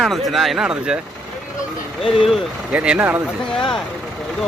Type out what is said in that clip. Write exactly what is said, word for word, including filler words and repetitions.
நடந்துச்சுண்ணா? என்ன நடந்துச்சு? என்ன என்ன நடந்துச்சு?